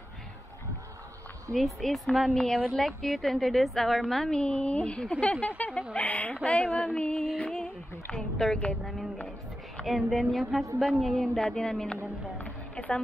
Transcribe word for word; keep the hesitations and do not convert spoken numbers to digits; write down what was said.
This is Mommy. I would like you to introduce our mommy. Hi, Mommy. Yung tour guide namin, guys. And then, yung husband niya, yung daddy namin doon. Kasama.